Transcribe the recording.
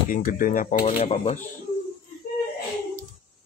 Saking gedenya powernya Pak Bos.